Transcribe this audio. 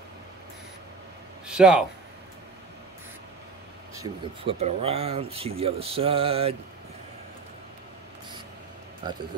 So, see if we can flip it around, see the other side. That there's